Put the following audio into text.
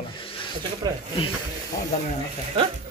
अच्छा कपड़ा है। हाँ, हाँ?